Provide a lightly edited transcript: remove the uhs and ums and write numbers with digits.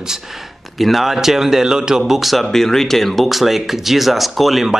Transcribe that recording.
In our time, a lot of books have been written, books like Jesus Calling by